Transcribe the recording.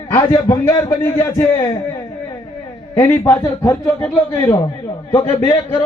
આજે ભંગાર બની ગયા છે. એની પાછળ ખર્ચો કેટલો કર્યો? તો કે 2 કરોડ.